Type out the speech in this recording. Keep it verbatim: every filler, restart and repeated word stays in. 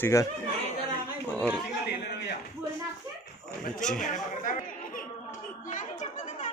घर और नीचे।